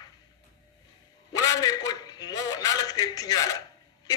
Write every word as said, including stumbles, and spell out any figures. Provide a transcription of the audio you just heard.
Wala me ko mo na lafite tiñala.